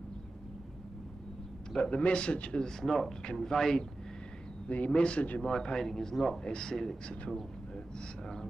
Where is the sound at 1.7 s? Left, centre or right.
Left; by 3.9 s centre.